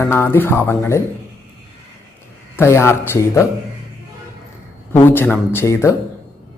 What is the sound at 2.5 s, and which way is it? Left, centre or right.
Speech, centre.